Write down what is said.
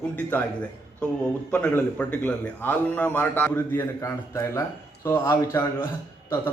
ಕುಂಠಿತ ಆಗಿದೆ. ಸೊ ಉತ್ಪನ್ನಗಳಲ್ಲಿ ಪರ್ಟಿಕ್ಯುಲರ್ಲಿ ಹಾಲಿನ ಮಾರಾಟ ಅಭಿವೃದ್ಧಿಯನ್ನು ಕಾಣಿಸ್ತಾ ಇಲ್ಲ. ಸೊ ಆ ವಿಚಾರಗಳ.